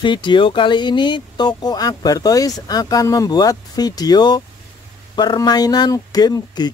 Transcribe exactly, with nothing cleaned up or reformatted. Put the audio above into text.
Video kali ini Toko Akbar Toys akan membuat video permainan game.